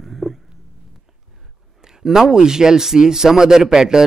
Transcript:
Now we shall see some other pattern.